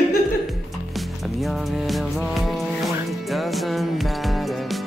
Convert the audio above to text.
I'm young and I'm old, it doesn't matter.